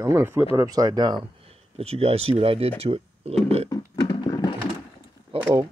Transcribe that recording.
I'm going to flip it upside down, let you guys see what I did to it a little bit. Uh-oh.